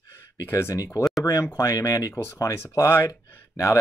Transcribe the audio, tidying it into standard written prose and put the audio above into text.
Because in equilibrium, quantity demand equals quantity supplied. Now that